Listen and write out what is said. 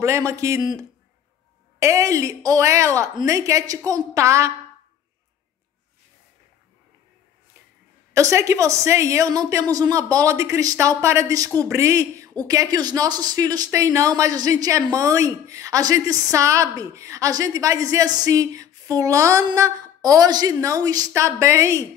Problema que ele ou ela nem quer te contar. Eu sei que você e eu não temos uma bola de cristal para descobrir o que é que os nossos filhos têm, não, mas a gente é mãe, a gente sabe, a gente vai dizer assim: fulana hoje não está bem.